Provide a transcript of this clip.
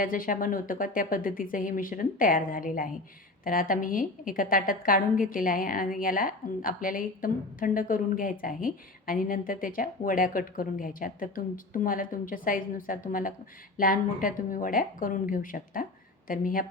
जशा बनवतो का त्या पद्धतीचं हे मिश्रण तयार झालेलं आहे. तर आता मी हे एका ताटात काढून घेतलेलं आहे आणि याला आपल्याला एकदम थंड करून घ्यायचं आहे आणि नंतर त्याच्या वड्या कट करून घ्यायच्या. तर तुम्हाला तुमच्या साईजनुसार तुम्हाला लहान मोठ्या तुम्ही वड्या करून घेऊ शकता. तर मी ह्या